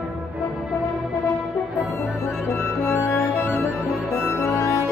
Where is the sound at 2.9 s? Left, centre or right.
Left.